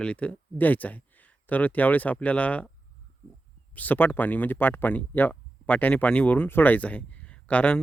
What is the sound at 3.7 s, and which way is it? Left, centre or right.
Speech, left.